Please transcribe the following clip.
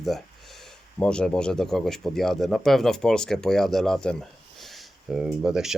Może do kogoś podjadę. Na pewno w Polskę pojadę latem. Będę chciał.